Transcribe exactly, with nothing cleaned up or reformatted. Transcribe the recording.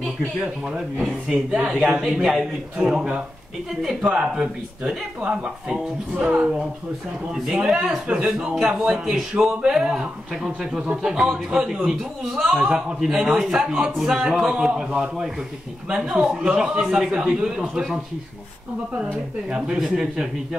M'occupais à ce moment-là du. C'est dingue, un mec qui a eu tout. Mais t'étais pas un peu pistonné pour avoir fait tout ça? Entre, entre cinquante-cinq C'est dégueulasse, parce que nous qui avons été chômeurs, cinquante-cinq soixante-cinq, entre nos douze ans et nos cinquante-cinq ans. École préparatoire, école technique. Maintenant, on commence à faire deux écoles techniques en soixante-six, moi. On va pas l'arrêter. Et après, j'ai fait le service militaire.